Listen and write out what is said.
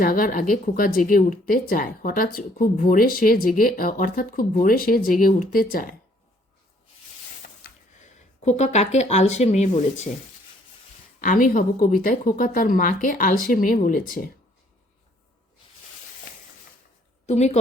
জাগার আগে খোকা জেগে উঠতে চায়। হঠাৎ খুব ভোরে সে জেগে, অর্থাৎ খুব ভোরে সে জেগে উঠতে চায়। খোকা কাকে আলসে মেয়ে বলেছে? আমি হব কবিতায় খোকা তার মাকে আলসে মেয়ে বলেছে। তুমি।